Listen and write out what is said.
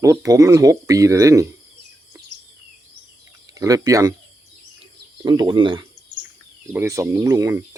รถผมมัน 6 ปีแล้วเด้นี่ ก็เลยเปลี่ยน มันโดนนะ บ่ได้ซ่อมบำรุงมัน